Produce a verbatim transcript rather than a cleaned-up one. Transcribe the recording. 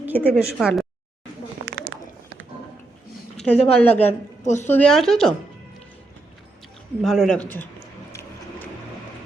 খেতে বেশ ভালো, খেতে ভালো লাগে। আর পোস্ত দেওয়া আছে তো ভালো লাগছে।